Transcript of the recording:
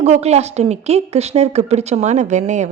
கோகுலாஷ்டமிக்கு கிருஷ்ணருக்கு பிடிச்சமான வெண்ணெயை